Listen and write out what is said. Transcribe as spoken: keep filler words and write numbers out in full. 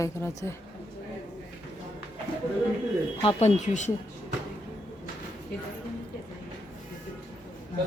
काय करायचं आहे? हा पंचवीसशे.